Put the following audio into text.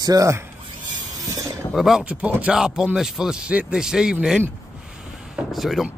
We're about to put a tarp on this for this evening, so it don't